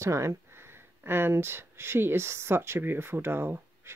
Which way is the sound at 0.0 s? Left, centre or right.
Right.